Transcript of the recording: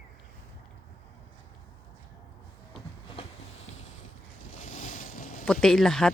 Puti lahat.